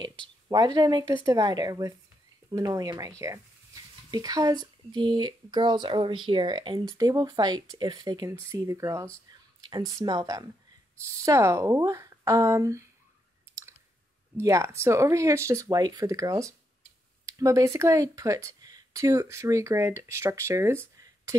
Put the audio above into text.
Why did I make this divider with linoleum right here? Because the girls are over here and they will fight if they can see the girls and smell them. So, yeah, so over here it's just white for the girls. But basically I put 2 3-grid structures to